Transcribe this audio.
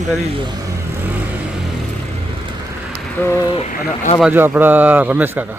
કરી ગયો તો. અને આ બાજુ આપણા રમેશ કાકા.